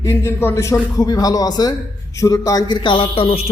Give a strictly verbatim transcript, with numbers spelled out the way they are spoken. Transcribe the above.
Engine condition খুবই ভালো আছে, শুধু টাঙ্কির কালারটা নষ্ট।